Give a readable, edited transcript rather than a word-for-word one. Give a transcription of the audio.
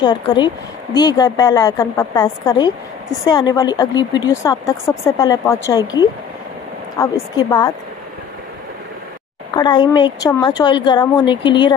Share करें, दिए गए बेल आइकन पर प्रेस करें, जिससे आने वाली अगली वीडियो आप तक सबसे पहले पहुंच जाएगी। अब इसके बाद कढ़ाई में एक चम्मच ऑयल गर्म होने के लिए।